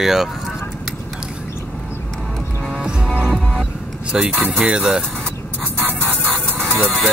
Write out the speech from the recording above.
So you can hear the